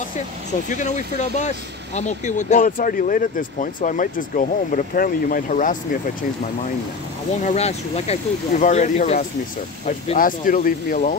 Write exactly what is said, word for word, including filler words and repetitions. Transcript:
Okay. So if you're gonna wait for the bus, I'm okay with that. Well, it's already late at this point, so I might just go home, but apparently you might harass me if I change my mind now. I won't harass you. Like I told you. I'm here You've already because harassed me, sir. I've asked you to leave me alone.